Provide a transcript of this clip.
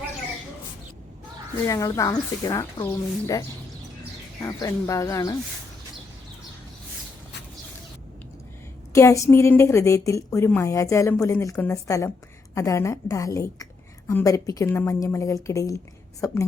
ഇത് ഞങ്ങൾ താമസിക്കുന്ന റൂമിന്റെ ഫ്രണ്ട് ഭാഗമാണ്. കാശ്മീരിന്റെ ഹൃദയത്തിൽ ഒരു മായാജാലം പോലെ നിൽക്കുന്ന സ്ഥലം, അതാണ് ഡാൽ ലേക്ക്. അമ്പരപ്പിക്കുന്ന മഞ്ഞുമലകൾക്കിടയിൽ സ്വപ്ന.